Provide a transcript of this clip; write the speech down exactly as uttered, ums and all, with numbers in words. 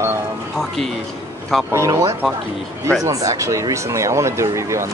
Um, Pocky, Topo. You know what? Pocky. These Pretz. Ones actually recently, I want to do a review on.